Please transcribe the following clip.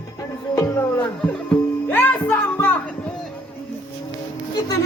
आणि सोडून लावला. ए सांबा, कितने.